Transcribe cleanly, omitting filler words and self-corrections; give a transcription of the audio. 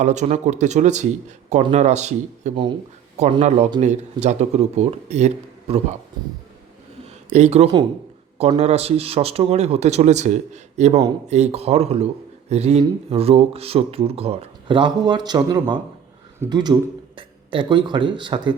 আলোচনা করতে চলেছি কন্যা রাশি এবং কন্যা লগ্নের জাতকের উপর এর প্রভাব। এই গ্রহণ কন্যা রাশির ষষ্ঠ ঘরে হতে চলেছে এবং এই ঘর হলো ঋণ, রোগ, শত্রুর ঘর। রাহু আর চন্দ্রমা দুজন একই ঘরে সাথে।